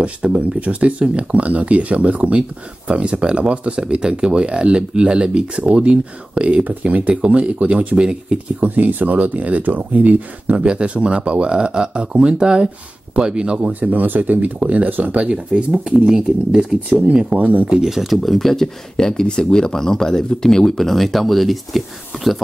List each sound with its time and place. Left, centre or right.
0.0 s speech: centre
8.6 s speech: right
15.2 s speech: centre